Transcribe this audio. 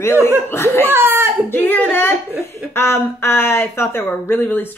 Really? What? Did you hear that? I thought they were really, really